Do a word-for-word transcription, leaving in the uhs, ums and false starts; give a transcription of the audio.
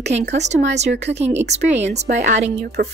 You can customize your cooking experience by adding your preferred